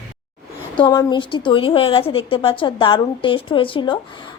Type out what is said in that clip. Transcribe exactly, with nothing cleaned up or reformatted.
তো আমার মিষ্টি তৈরি হয়ে গেছে, দেখতে পাচ্ছ, দারুণ টেস্ট হয়েছিল।